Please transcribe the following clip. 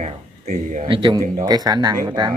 Thì nói chung cái khả năng của Tám.